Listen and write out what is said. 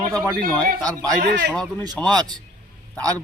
জনতা party নয়, তার বাইরে সনাতনী সমাজ, তার।